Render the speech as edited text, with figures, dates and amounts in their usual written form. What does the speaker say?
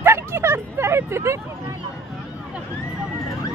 की हसताय ते?